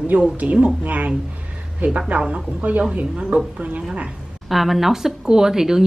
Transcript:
Dù chỉ một ngày thì bắt đầu nó cũng có dấu hiệu nó đục rồi nha các bạn. Mình nấu súp cua thì đương